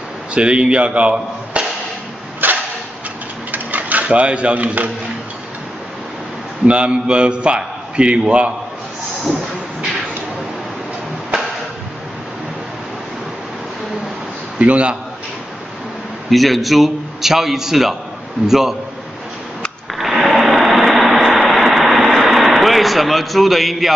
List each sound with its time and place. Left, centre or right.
0.3 s speech: right
2.4 s a sound: right
3.5 s dishes: right
6.6 s a man's voice: right
14.6 s a man's voice: right
16.3 s a man's voice: centre
19.9 s a sound: centre